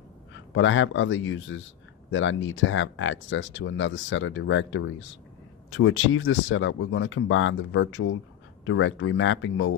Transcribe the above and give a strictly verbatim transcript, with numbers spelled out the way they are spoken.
But I have other users that I need to have access to another set of directories. To achieve this setup, we're gonna combine the virtual directory mapping mode.